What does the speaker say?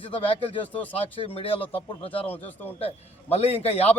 వ్యాఖ్యలు చేస్తూ సాక్షి మీడియాలో తప్పుడు ప్రచారం చేస్తూ ఉంటే మళ్ళీ ఇంకా 50